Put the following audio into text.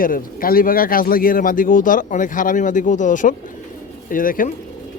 কালীবাগা কাজলা গিয়ারের মাদি কবুতর, অনেক হারামি মাদি কবুতর দর্শক। এই যে দেখেন।